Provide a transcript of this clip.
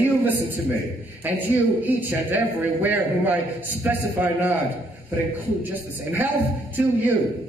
You listen to me, and you each and everywhere whom I specify not, but include just the same. Health to you.